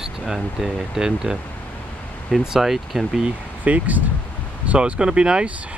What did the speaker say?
And then the inside can be fixed. So it's going to be nice.